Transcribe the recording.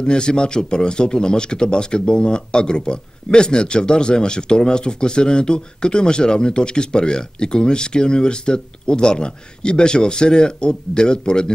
Си мач от първенството на мъжката баскетболна А група. Местният Чавдар заемаше второ място в класирането, като имаше равни точки с първия – Икономическия университет от Варна, и беше в серия от 9 поредни.